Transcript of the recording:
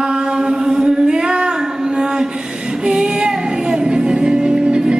Yeah.